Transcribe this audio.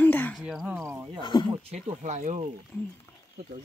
Ntsia, ib yam muaj tsheb tuaj hlais.